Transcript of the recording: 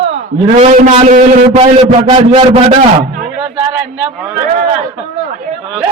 24,000 రూపాయలు ప్రకాష్ గారి పాట.